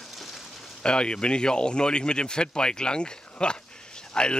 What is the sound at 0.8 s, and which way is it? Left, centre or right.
Speech, left.